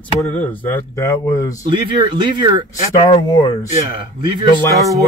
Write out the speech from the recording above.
That's what it is. That was leave your Star Wars. Yeah, leave your Star